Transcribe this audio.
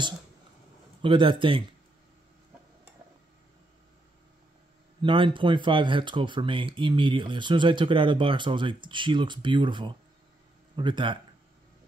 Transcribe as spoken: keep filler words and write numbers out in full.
Look at that thing. nine point five head sculpt for me immediately. As soon as I took it out of the box, I was like, she looks beautiful. Look at that.